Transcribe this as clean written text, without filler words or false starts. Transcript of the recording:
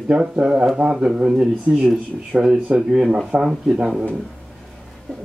Avant de venir ici, je suis allé saluer ma femme qui est dans une